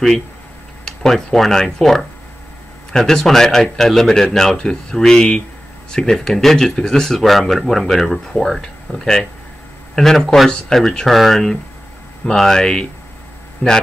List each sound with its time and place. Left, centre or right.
0.8 s speech: centre
13.6 s speech: left